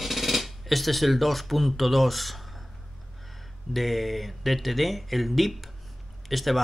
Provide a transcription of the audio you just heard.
Este es el 2.2 de DTD, el DIP. Este va.